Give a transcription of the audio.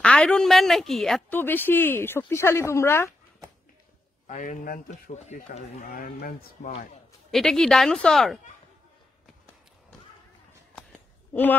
Iron man নাকি? এত বেশি শক্তিশালী তোমরা। আয়রন ম্যান তো শক্তিশালী, iron man smart. এটা কি ডাইনোসর? উমা।